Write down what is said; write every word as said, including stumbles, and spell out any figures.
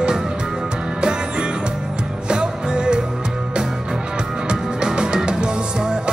Can you help me? Close my